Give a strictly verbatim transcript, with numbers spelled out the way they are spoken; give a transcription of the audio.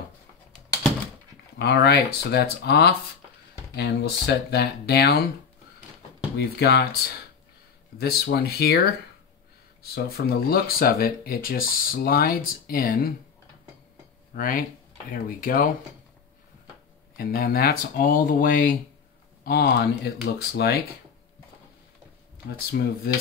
All right, so that's off, and we'll set that down. We've got this one here. So from the looks of it, it just slides in, right? There we go. And then that's all the way on, it looks like. Let's move this.